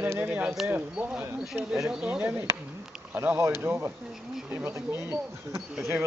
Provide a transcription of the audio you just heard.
Nehme ich Albert. Ja, Knie nehme ich. Ah, na, halt oben. Über die Knie. Das ist über.